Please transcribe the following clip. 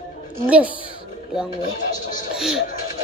This long way.